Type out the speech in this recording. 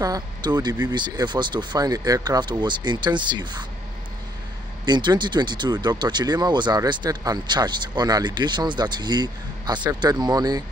Told the BBC efforts to find the aircraft was intensive. In 2022, Dr. Chilima was arrested and charged on allegations that he accepted money